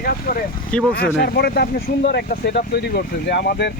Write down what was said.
কি বলছেন? আসার পরে তো আপনি সুন্দর একটা সেটআপ তৈরি করছেন যে আমাদের।